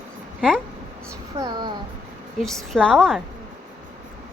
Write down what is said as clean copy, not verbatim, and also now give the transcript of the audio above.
হ্যাঁ? Flower. It's flower.